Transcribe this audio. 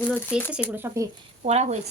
পেয়েছে সেগুলো সব পড়া হয়েছে।